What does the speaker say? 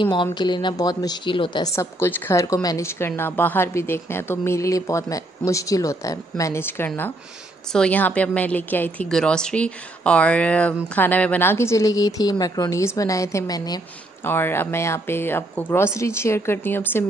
Mom के लिए ना बहुत मुश्किल होता है सब कुछ, घर को मैनेज करना, बाहर भी देखना है, तो मेरे लिए बहुत मुश्किल होता है मैनेज करना। सो यहाँ पे अब मैं लेके आई थी ग्रॉसरी और खाना मैं बना के चली गई थी, मैक्रोनीज़ बनाए थे मैंने। और अब मैं यहाँ पे आपको ग्रॉसरी शेयर करती हूँ। अब से।